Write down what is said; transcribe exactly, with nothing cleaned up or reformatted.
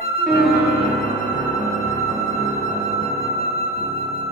(no speech)